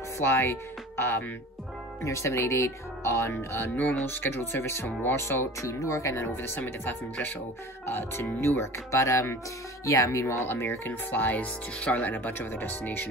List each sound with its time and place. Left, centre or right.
0.2 s speech: left